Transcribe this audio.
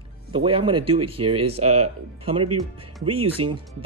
The way I'm gonna do it here is I'm gonna be reusing